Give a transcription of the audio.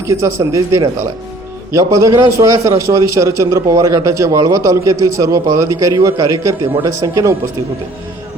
संदेश देण्यात आला. या पदग्रहण सोहळ्यास राष्ट्रवादी शरदचंद्र पवार गटाचे वाळवा तालुक्यातील सर्व पदाधिकारी व कार्यकर्ते मोठ्या संख्येने उपस्थित होते.